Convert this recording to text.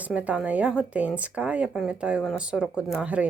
Сметана яготинська, я пам'ятаю, вона 41 гривня.